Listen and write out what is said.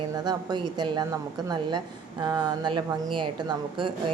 അപ്പോൾ ഇതെല്ലാം നമുക്ക് നല്ല നല്ല ഭംഗിയായിട്ട് നമുക്ക്.